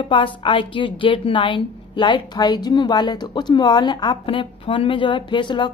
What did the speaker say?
पास iQOO Z9 Lite 5G mobile है तो उस मोबाइल में आप अपने फ़ोन में जो है फेस लॉक।